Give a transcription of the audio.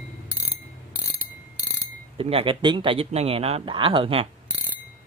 Tính ra cái tiếng trai dít nó nghe nó đã hơn ha.